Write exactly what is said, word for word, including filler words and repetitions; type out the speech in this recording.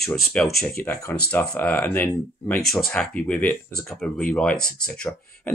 Sure, spell check it, that kind of stuff, uh, and then make sure I was happy with it. There's a couple of rewrites, et cetera. And